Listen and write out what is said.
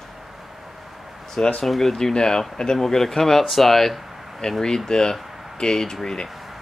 So that's what I'm going to do now, and then we're going to come outside and read the gauge reading.